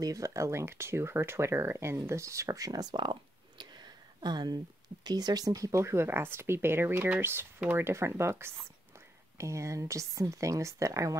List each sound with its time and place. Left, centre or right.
0.0 s speech: right